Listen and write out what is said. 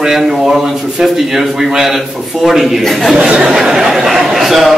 Ran New Orleans for 50 years, we ran it for 40 years. So.